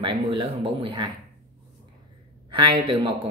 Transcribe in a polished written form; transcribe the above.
70 lớn hơn 42. 2 trừ 1 còn.